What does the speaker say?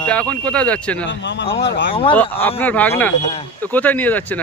তা এখন কোথায় যাচ্ছেন? আপনার ভাগনা তো কোথায় নিয়ে যাচ্ছেন?